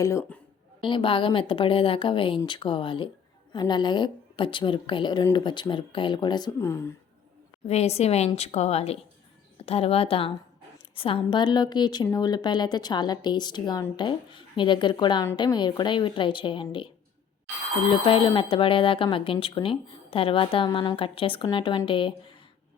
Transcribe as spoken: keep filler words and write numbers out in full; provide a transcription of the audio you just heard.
బాగా మెత్తపడేదాకా వేయించుకోవాలి. అండ్ అలాగే పచ్చిమిరపకాయలు, రెండు పచ్చిమిరపకాయలు కూడా వేసి వేయించుకోవాలి. తర్వాత సాంబార్లోకి చిన్న ఉల్లిపాయలు అయితే చాలా టేస్ట్గా ఉంటాయి. మీ దగ్గర కూడా ఉంటే మీరు కూడా ఇవి ట్రై చేయండి. ఉల్లిపాయలు మెత్తబడేదాకా మగ్గించుకుని తర్వాత మనం కట్ చేసుకున్నటువంటి.